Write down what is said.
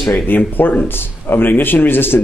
The importance of an ignition-resistant